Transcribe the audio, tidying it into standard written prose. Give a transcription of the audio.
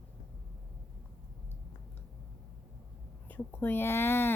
초코야.